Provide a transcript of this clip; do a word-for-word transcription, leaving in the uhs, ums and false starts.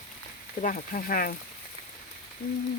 แต่ว่าหักห่างๆอืม